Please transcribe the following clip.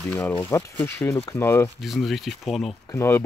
Dinger, du. Was für schöne Knall. Die sind richtig Porno. Knall.